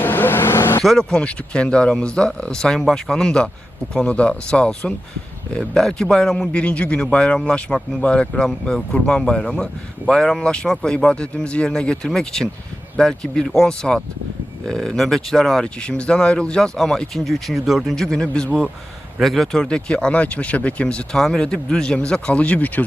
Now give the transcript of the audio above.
Şöyle konuştuk kendi aramızda. Sayın Başkanım da bu konuda sağ olsun. Belki bayramın birinci günü bayramlaşmak, mübarek Kurban Bayramı, bayramlaşmak ve ibadetimizi yerine getirmek için belki bir 10 saat nöbetçiler hariç işimizden ayrılacağız. Ama ikinci, üçüncü, dördüncü günü biz bu regülatördeki ana içme şebekemizi tamir edip Düzce'mize kalıcı bir çözüm.